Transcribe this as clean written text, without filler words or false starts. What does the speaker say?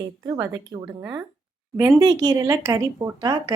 சேர்த்து வதக்கி விடுங்க. வெந்தயக்கீரையில் கறி போட்டால்.